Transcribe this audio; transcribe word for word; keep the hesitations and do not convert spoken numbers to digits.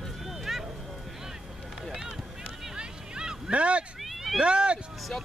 Next! Next!